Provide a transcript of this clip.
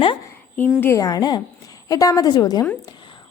ഇന്ത്യയാണ്. എട്ടാമത്തെ ചോദ്യം.